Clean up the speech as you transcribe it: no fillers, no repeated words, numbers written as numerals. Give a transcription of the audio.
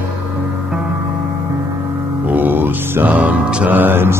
Oh, sometimes.